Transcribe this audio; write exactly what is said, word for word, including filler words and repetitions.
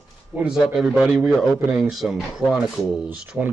What is up, everybody? We are opening some Chronicles twenty.